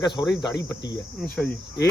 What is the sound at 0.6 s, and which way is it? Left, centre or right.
Cricket, left.